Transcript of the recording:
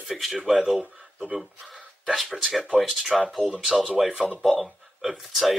Fixtures where they'll be desperate to get points to try and pull themselves away from the bottom of the table.